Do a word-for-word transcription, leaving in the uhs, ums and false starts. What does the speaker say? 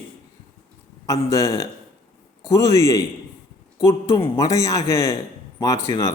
அந்த குருதியை கொட்டும் மடையாக மாற்றினார்.